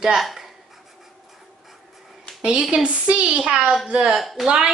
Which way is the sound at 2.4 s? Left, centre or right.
Right.